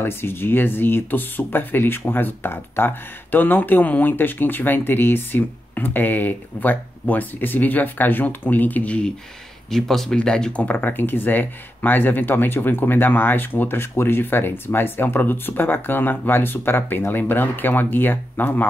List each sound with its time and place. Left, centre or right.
0.0 s speech: left
9.7 s speech: centre; by 18.7 s left